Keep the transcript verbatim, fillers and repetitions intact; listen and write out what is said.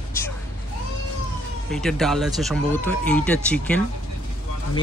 এইটা ডাল আছে সম্ভবত, এইটা চিকেন।